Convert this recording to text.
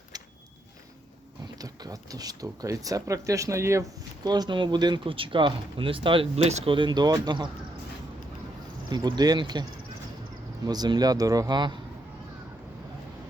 Ось така то штука. І це практично є в кожному будинку в Чикаго. Вони ставлять близько один до одного будинки, бо земля дорога.